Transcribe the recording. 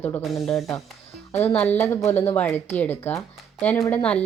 കൊടുക്കുന്നുണ്ട് കേട്ടോ. അത് നല്ലതുപോലെ ഒന്ന് വഴറ്റിയെടുക്കുക. ഞാനിവിടെ നല്ല